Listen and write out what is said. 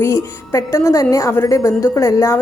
പെട്ടെന്ന് തന്നെ അവരുടെ ബന്ധുക്കളെല്ലാവരും.